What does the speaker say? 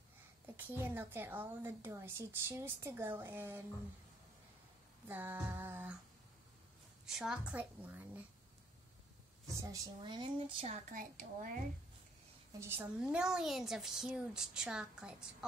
The key and looked at all the doors. She chose to go in the chocolate one. So she went in the chocolate door and she saw millions of huge chocolates.